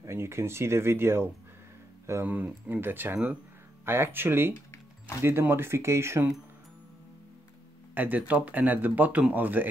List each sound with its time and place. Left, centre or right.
0.0 s speech: right
7.9 s speech: right